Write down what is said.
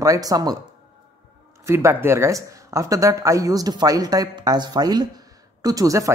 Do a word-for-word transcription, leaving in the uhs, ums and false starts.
Write some feedback there, guys. After that, I used file type as file to choose a file.